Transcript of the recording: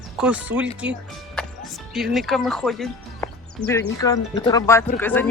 Косульки з півниками ходять. Вероніка акробатикою.